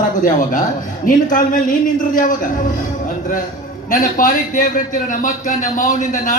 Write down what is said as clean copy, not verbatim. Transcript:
ಆಗೋದು ಯಾವಾಗ? ನಿನ್ನ ಕಾಲ್ ಮೇಲೆ ನೀನ್ ನಿಂದ್ರದು ಯಾವಾಗ? ಅಂದ್ರ ನನ್ನ ಪಾಲಿಗೆ ದೇವ್ರಂತಿರೋ ನಮ್ಮಕ್ಕ ನಮ್ಮ ಮಾವನಿಂದ.